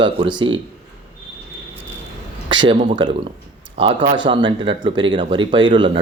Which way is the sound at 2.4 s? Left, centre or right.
Right.